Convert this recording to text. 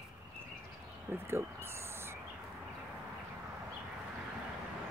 With goats.